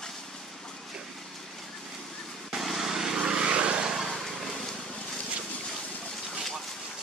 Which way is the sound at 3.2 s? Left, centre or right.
Right.